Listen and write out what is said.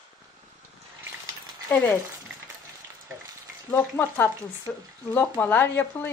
Evet. Lokma tatlısı, lokmalar yapılıyor.